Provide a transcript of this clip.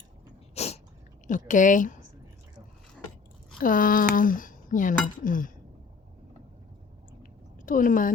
Okay. Yan o. Ito naman.